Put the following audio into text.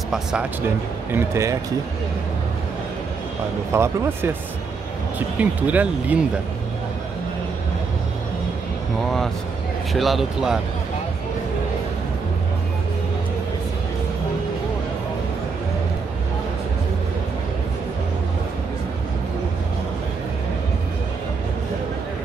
Passat da MTE aqui. Olha, vou falar pra vocês. Que pintura linda. Nossa, deixa eu ir lá do outro lado.